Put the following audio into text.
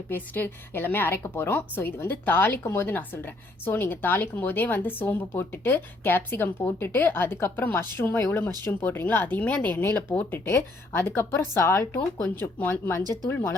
Paste எல்லாமே அரைக்க போகிறோம். ஸோ இது வந்து தாளிக்கும் போது நான் சொல்கிறேன். ஸோ நீங்கள் தாளிக்கும் போதே வந்து சோம்பு போட்டுட்டு, கேப்சிகம் போட்டுட்டு, அதுக்கப்புறம் மஷ்ரூமாக எவ்வளோ மஷ்ரூம் போடுறீங்களோ அதையுமே அந்த எண்ணெயில் போட்டுட்டு, அதுக்கப்புறம் சால்ட்டும் கொஞ்சம் மஞ்சத்தூள்,